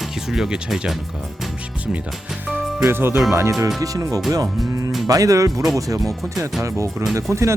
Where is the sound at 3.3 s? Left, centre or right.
Right.